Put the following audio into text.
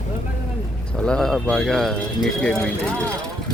చాలా బాగా నీట్గా మెయింటైన్ చేస్తారు.